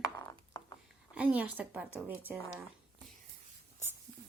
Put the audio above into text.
Ale nie aż tak bardzo, wiecie, że.